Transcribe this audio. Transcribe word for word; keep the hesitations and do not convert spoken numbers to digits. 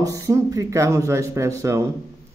Ao simplificarmos a expressão,